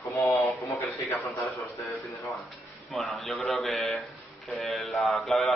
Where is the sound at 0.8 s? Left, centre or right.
Left.